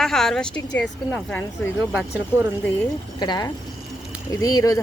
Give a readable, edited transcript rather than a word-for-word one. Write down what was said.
Harvesting చేసుకుందాం friends. ఇదిగో బచ్చల కూర ఉంది ఇక్కడ. ఇది ఈరోజు.